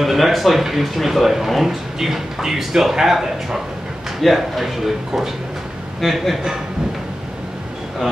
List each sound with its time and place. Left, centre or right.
0.0 s speech: centre